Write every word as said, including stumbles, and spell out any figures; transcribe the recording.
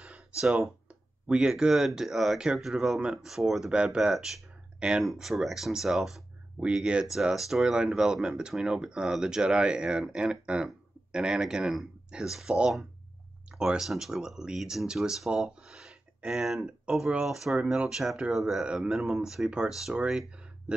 So we get good uh, character development for the Bad Batch and for Rex himself. We get uh, storyline development between uh, the Jedi and, and, uh, and Anakin and his fall, or essentially what leads into his fall. And overall, for a middle chapter of a, a minimum three-part story,